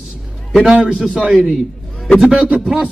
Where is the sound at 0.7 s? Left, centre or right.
Right.